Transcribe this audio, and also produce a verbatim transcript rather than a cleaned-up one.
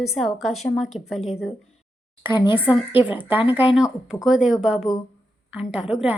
చూసే అవకాశం మాకు ఇవ్వలేదు. కనీసం ఈ వ్రతానికైనా ఒప్పుకో దేవబాబు అంటారు గ్రాండ్.